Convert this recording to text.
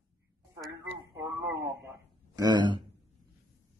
Pẹ̀lú lórúkọ Ọlọ́run ọba.